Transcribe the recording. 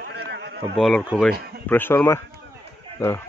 Bowler खुबै प्रेसरमा।